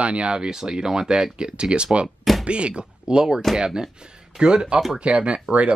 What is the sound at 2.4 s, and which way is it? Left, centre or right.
Speech, right.